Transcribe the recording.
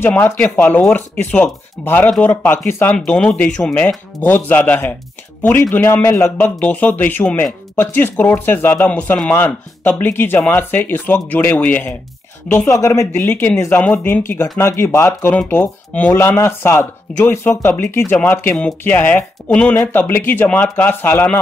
जमात के फॉलोअर्स इस वक्त भारत और पाकिस्तान दोनों देशों में बहुत ज्यादा है। पूरी दुनिया में लगभग 200 देशों में 25 करोड़ से ज्यादा मुसलमान तबलीगी जमात से इस वक्त जुड़े हुए हैं। दोस्तों, अगर मैं दिल्ली के निजामुद्दीन की घटना की बात करूं तो मौलाना साद, जो इस वक्त तबलीगी जमात के मुखिया है, उन्होंने तबलीगी जमात का सालाना